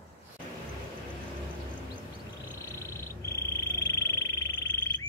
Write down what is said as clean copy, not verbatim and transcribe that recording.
(no speech)